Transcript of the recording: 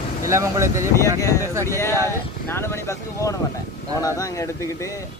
இல்லாமல் உங்களுக்கு தெரியும். 4 மணி பஸ்ஸுக்கு போகணும். போனால் தான் அங்கே எடுத்துக்கிட்டு.